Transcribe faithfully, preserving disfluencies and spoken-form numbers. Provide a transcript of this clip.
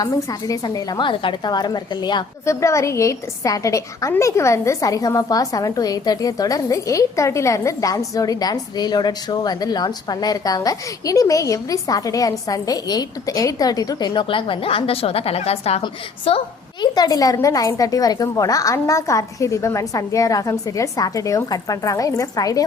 Coming Saturday Sunday இல்லாமல் அதுக்கு அடுத்த வாரம் இருக்கு இல்லையா, பிப்ரவரி எயித் சாட்டர்டே அன்னைக்கு வந்து சரிகமபா seven to eight தேர்ட்டியை தொடர்ந்து எயிட் தேர்ட்டில இருந்து டான்ஸ் ஜோடி dance reloaded show வந்து லான்ச் பண்ண இருக்காங்க. இனிமே every Saturday and Sunday eight eight thirty to ten o'clock வந்து அந்த ஷோ தான் டெலிகாஸ்ட் ஆகும். ஸோ எயிட் தேர்ட்டில இருந்து நைன் தேர்ட்டி வரைக்கும் போனால் அண்ணா கார்த்திகை தீபம் அண்ட் சந்தியா ராகம் சீரியல் சாட்டர்டேவும் கட் பண்றாங்க. இனிமேல் ஃப்ரைடே.